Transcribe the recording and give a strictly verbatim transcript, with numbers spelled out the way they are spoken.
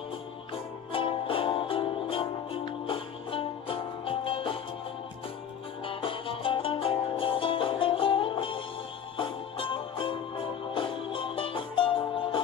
(no speech)